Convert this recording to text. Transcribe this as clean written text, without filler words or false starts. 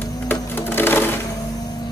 (no speech)